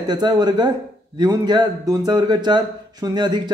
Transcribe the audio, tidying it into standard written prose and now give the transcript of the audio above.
त्याचा वर्ग लिहून घ्या. 2चा वर्ग 4, 0 अधिक 4.